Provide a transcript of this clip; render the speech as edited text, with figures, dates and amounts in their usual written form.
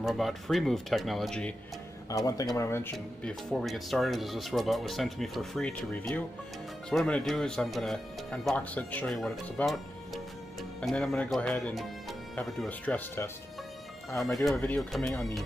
Robot FreeMove technology. One thing I'm going to mention before we get started is this robot was sent to me for free to review. So what I'm going to do is I'm going to unbox it, show you what it's about, and then I'm going to go ahead and have it do a stress test. I do have a video coming on the